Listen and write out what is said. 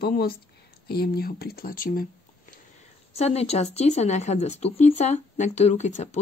Pomôcť a jemne ho pritlačíme. V zadnej časti sa nachádza stupnica, na ktorú keď sa